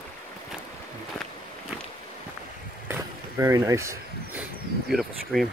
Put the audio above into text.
Very nice, beautiful stream.